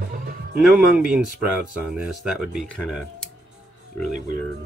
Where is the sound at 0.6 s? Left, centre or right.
Centre.